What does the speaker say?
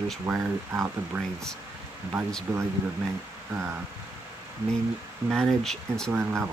wear out the brain's and body's ability to manage insulin levels.